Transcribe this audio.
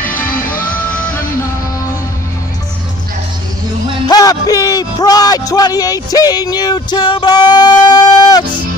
Happy Pride 2018, YouTubers!